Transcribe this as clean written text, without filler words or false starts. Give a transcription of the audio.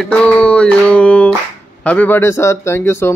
To you. Happy birthday, sir. Thank you so.